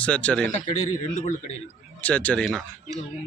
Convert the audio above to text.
சரி சரி. கெடேரி, ரெண்டு பல்லு கெடேரி. சரி சரிங்கண்ணா. இது.